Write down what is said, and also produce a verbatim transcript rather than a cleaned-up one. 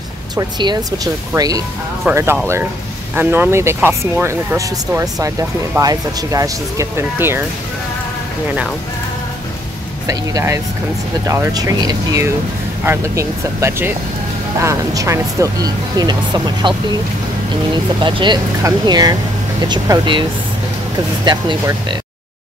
Tortillas, which are great for a dollar. Um, normally they cost more in the grocery store, so I definitely advise that you guys just get them here, you know. That you guys come to the Dollar Tree if you are looking to budget, um, trying to still eat, you know, somewhat healthy, and you need to budget, come here, get your produce, 'cause it's definitely worth it.